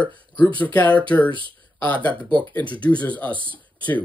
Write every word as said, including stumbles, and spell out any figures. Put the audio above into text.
Groups of characters uh, that the book introduces us to.